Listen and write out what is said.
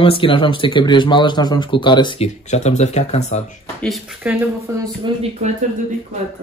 A seguir nós vamos ter que abrir as malas, nós vamos colocar a seguir, que já estamos a ficar cansados. Isto porque ainda vou fazer um segundo declutter do declutter.